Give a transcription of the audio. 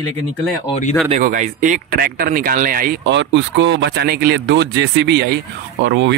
लेके निकले। और इधर देखो गाइस, एक ट्रैक्टर निकालने आई और उसको बचाने के लिए दो जेसीबी आई और वो भी।